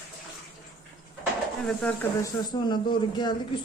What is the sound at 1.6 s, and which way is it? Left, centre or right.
Speech, centre.